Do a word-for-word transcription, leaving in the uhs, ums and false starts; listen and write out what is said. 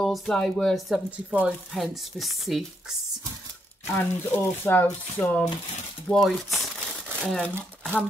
They were seventy-five pence for six, and also some white um, hand.